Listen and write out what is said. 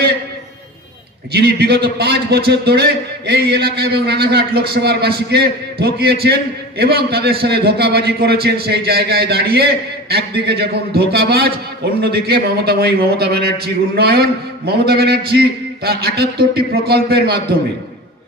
যিনি বিগত 5 বছর ধরে এই এলাকা এবং রানাঘাট লোকসভার বাসীকে ঠকিয়েছেন এবং তাদের সাথে ধোকাবাজি করেছেন, সেই জায়গায় দাঁড়িয়ে একদিকে যখন ধোকাবাজ, অন্যদিকে মমতাময়ী মমতা ব্যানার্জির উন্নয়ন। মমতা ব্যানার্জি তার 78টি প্রকল্পের মাধ্যমে।